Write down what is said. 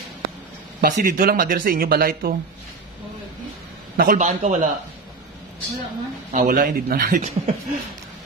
Basi dito lang, madir sa inyo, balay to. Nakulbaan ka, wala? Wala man. Ah, wala, hindi na lang ito.